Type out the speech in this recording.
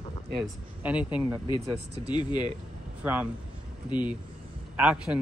is anything that leads us to deviate from the action.